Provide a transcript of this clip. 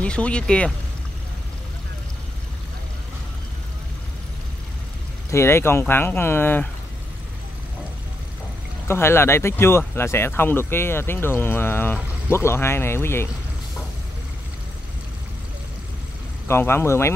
Dưới suối dưới kia. Thì đây còn khoảng có thể là đây tới trưa là sẽ thông được cái tuyến đường quốc lộ 2 này quý vị. Còn khoảng mười mấy.